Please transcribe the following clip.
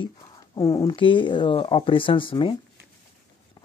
उनके ऑपरेशंस में।